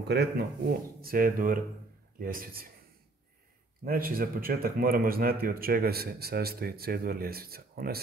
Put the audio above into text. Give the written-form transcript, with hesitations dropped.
Konkretno u C-dur ljestvici. Znači, za početak moramo znati od čega se sastoji C-dur ljestvica. Ona se